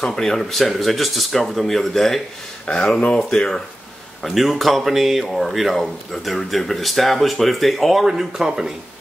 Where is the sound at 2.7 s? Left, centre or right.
Left.